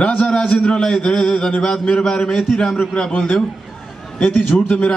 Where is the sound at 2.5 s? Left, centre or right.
Centre.